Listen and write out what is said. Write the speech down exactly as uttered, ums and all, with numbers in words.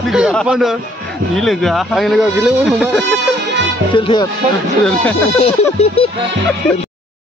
मा होनदों? नोंनि लोगोआ? आंनि लोगोआ गैला, थांबाय। सेलथेब।